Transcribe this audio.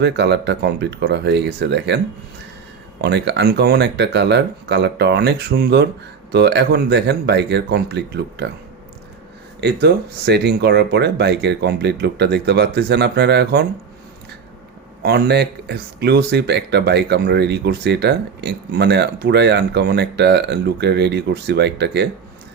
কালারটা কমপ্লিট করা হয়ে গেছে। দেখেন অনেক আনকমন একটা কালার, কালারটা অনেক সুন্দর। তো এখন দেখেন বাইকের কমপ্লিট লুকটা। এই তো সেটিং করার পরে বাইকের কমপ্লিট লুকটা দেখতে পাচ্ছেন আপনারা। এখন অনেক এক্সক্লুসিভ একটা বাইক আমরা রেডি করছি। এটা মানে পুরাই আনকমন একটা লুকে রেডি করছি বাইকটাকে।